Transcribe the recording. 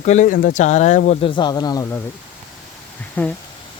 എന്താ ചാരായ പോലത്തെ ഒരു സാധനമാണല്ലോ അത്.